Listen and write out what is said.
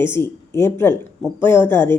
April 30వ తారీఖు.